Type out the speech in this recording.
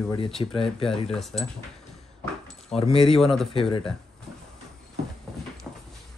बड़ी अच्छी प्यारी ड्रेस है और मेरी one of the favourite है।